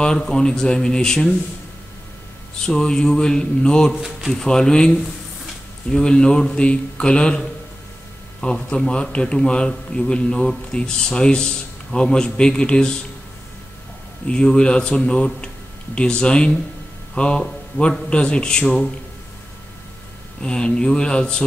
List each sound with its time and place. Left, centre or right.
0.0 s a man's voice: centre
2.6 s a man's voice: centre
14.2 s a man's voice: centre
20.4 s a man's voice: centre